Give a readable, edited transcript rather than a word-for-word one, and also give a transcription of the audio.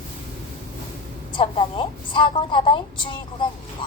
전방에 사고 다발 주의 구간입니다.